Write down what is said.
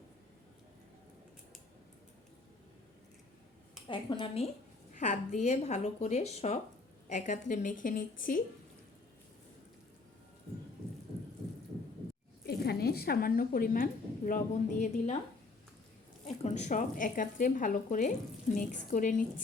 এখন আমি হাত দিয়ে ভালো করে সব একাত্রে মেখে নিচ্ছি। এখানে সামান্য পরিমাণ লবণ দিয়ে দিলাম। এখন সব একাত্রে ভালো করে মিক্স করে নিচ্ছি।